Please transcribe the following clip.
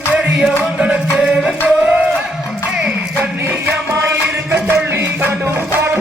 பெரியவங்களை கேளுங்கோ, கண்ணியமாயிருக்க சொல்லி கட்டுப்பாடு.